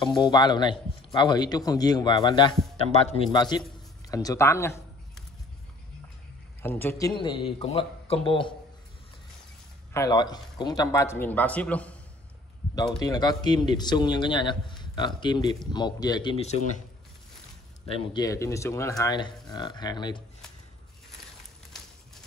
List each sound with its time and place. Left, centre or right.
0.2 s a man's voice: centre
6.6 s a man's voice: centre
9.9 s a man's voice: centre
13.0 s a man's voice: centre
17.8 s a man's voice: left